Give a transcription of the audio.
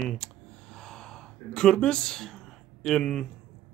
Kürbis in